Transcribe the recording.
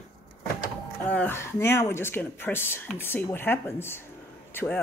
Now we're just going to press and see what happens to our